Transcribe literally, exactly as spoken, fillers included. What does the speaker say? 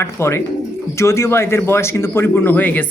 পরে, যদিও বা এদের বয়স কিন্তু পরিপূর্ণ হয়ে গেছে।